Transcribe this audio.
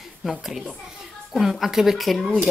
Non credo. Anche perché lui.